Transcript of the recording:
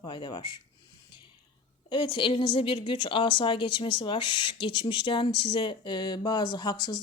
Fayda var. Evet, elinize bir güç asa geçmesi var. Geçmişten size bazı haksızlık